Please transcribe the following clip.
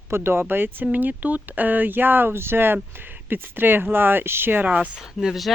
Подобається мені тут. Я вже підстригла ще раз, не вже.